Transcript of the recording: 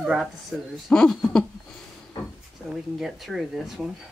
Brought the scissors so we can get through this one.